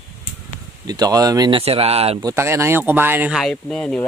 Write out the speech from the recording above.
Dito kami nasiraan. Puta kaya na yung kumain ng hayop na yan.